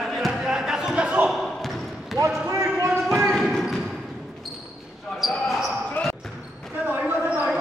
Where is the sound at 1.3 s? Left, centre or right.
Centre.